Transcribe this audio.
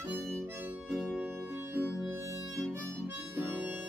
(no speech)